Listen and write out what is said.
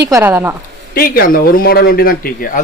டீக் வராதானா? டீக்கு அந்த ஒரு மாடல் வண்டி தான் டீக்கு.